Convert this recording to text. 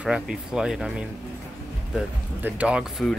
Crappy flight. I mean, the dog food.